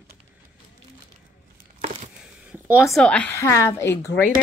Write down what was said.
Also, I have a grater.